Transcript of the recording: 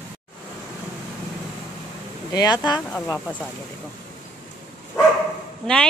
गया था और वापस आ गया। देखो नहीं।